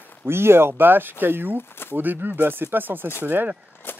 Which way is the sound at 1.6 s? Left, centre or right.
Left.